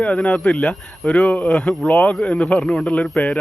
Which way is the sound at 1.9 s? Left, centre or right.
Centre.